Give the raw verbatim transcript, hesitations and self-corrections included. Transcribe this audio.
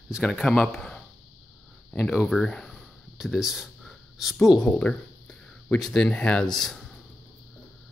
Is gonna come up and over to this spool holder, which then has